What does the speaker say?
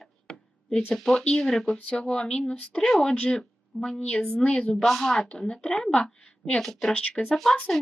Дивіться, по y всього мінус 3, отже, мені знизу багато не треба. Ну, я тут трошечки запасом.